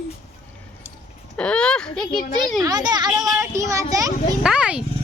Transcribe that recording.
আমাদের আরো বড় টিম আছে। তাই?